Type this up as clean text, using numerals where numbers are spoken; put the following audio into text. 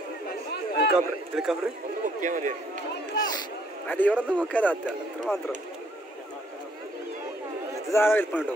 Helicopter helicopter അടിയോടൊന്നും നോക്കാതെ അത്ര മാത്രം. ഇത് സാധനം വലിപ്പമുണ്ടോ?